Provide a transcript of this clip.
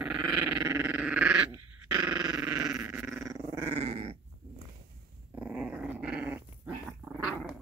(no speech)